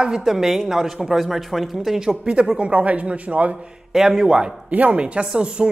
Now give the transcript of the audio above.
Também, na hora de comprar o smartphone, que muita gente opta por comprar o Redmi Note 9, é a MIUI. E realmente, a Samsung